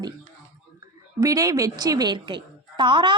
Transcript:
விடை வெற்றி வேற்கை. தாரா.